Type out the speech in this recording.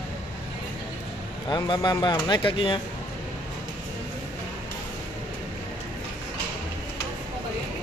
Bam, bam, bam, bam. Naik kakinya.